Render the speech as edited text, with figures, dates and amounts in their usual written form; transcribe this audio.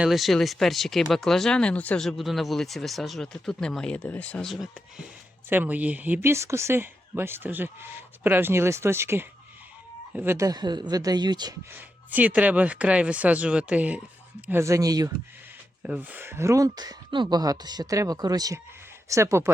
Лишились перчики і баклажани, ну це вже буду на вулиці висаджувати. Тут немає де висаджувати. Це мої гібіскуси. Бачите, вже справжні листочки видають. Ці треба край висаджувати газанію в ґрунт. Ну, багато що треба. Коротше, все по.